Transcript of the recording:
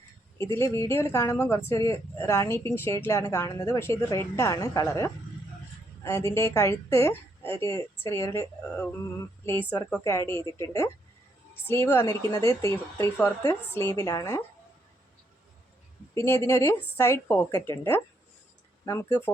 ഇതിൽ വീഡിയോയിൽ കാണുമ്പോൾ കുറച്ചൊരു റാണി പിങ്ക് ഷെയ്ഡിലാണ് കാണുന്നത്. പക്ഷേ ഇത് റെഡാണ് കളറ്. ഇതിന്റെ കഴുത്ത് ഒരു ചെറിയൊരു ലേസ് വർക്കൊക്കെ ആഡ് ചെയ്തിട്ടുണ്ട്. സ്ലീവ് വന്നിരിക്കുന്നത് 3/4 സ്ലീവിലാണ്. പിന്നെ ഇതിനൊരു സൈഡ് പോക്കറ്റ് ഉണ്ട്. നമുക്ക്.